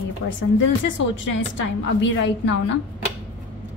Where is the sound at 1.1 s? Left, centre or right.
Left.